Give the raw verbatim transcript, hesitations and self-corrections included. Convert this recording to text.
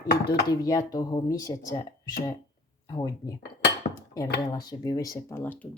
І до дев'ятого місяця ще годні. Я взяла собі, висипала туди.